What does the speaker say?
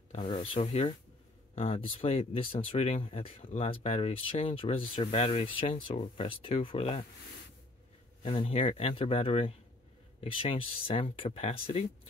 Down the road. So here, display distance reading at last battery exchange, register battery exchange. So we'll press 2 for that. And then here, enter battery exchange SEM capacity.